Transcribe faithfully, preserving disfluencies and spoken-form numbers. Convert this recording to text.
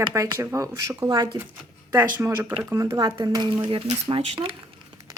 Печиво в шоколаді теж можу порекомендувати, неймовірно смачно.